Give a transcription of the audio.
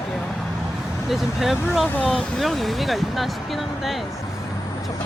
근데 지금 배불러서 구경이 의미가 있나 싶긴 한데.